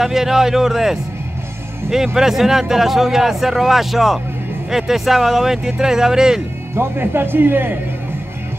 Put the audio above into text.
También hoy, Lourdes. Impresionante la lluvia del Cerro Bayo. Este sábado 23 de abril. ¿Dónde está Chile?